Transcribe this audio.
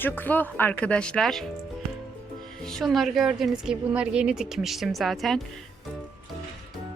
Cuklu arkadaşlar. Şunları gördüğünüz gibi bunları yeni dikmiştim zaten.